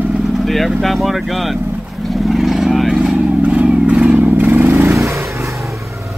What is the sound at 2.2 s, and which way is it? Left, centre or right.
Vehicle, centre.